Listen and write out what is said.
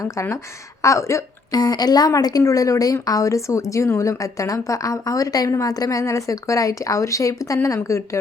കാരണം ആ ഒരു എല്ലാ മടക്കിന്റെ ഉള്ളിലൂടെയും ആ ഒരു സൂചിയും നൂലും എത്തണം. അപ്പോൾ ആ ഒരു ടൈമിൽ മാത്രമേ അത് നല്ല സെക്യൂറായിട്ട് ആ ഒരു ഷേപ്പിൽ തന്നെ നമുക്ക് കിട്ടുകയുള്ളൂ.